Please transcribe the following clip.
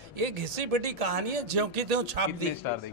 ये घिसी पिटी कहानी है, ज्यों की त्यों छाप दी।